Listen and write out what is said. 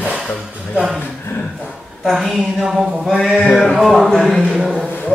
Tarrino. Tarrino é um bom companheiro. Vamos lá, Tarrino.